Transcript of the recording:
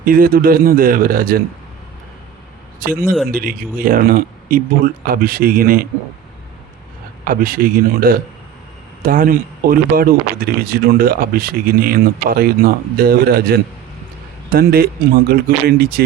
ഇതേ തുടർന്ന് ദേവരാജൻ ചെന്ന് കണ്ടിരിക്കുകയാണ് ഇപ്പോൾ അഭിഷേകിനെ. അഭിഷേകിനോട് താനും ഒരുപാട് ഉപദ്രവിച്ചിട്ടുണ്ട് അഭിഷേകിനെ എന്ന് പറയുന്ന ദേവരാജൻ തന്റെ മകൾക്ക് വേണ്ടി.